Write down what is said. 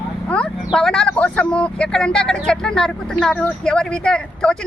భవనాల కోసము ఎక్కడంటే అక్కడ చెట్లు నరుకుతున్నారు. ఎవరి తోచిన.